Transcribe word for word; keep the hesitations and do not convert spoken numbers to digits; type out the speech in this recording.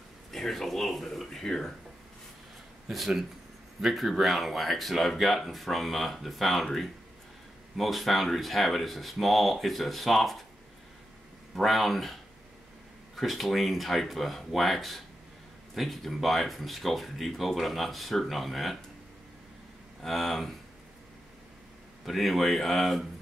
Here's a little bit of it here. This is a Victory Brown wax that I've gotten from uh, the foundry. Most foundries have it. It's a small, it's a soft brown crystalline type of wax. I think you can buy it from Sculpture Depot, but I'm not certain on that. Um, but anyway, uh,